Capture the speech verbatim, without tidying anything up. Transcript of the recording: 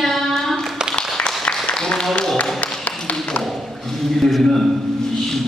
코로나로 힘들고 부득이 내리는 이.